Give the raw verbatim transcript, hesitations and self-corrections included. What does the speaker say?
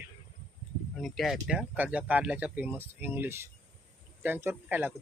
आणि त्या आहेत त्या का ज्या कारल्याच्या फेमस इंग्लिश, त्यांच्यावर काय लागत.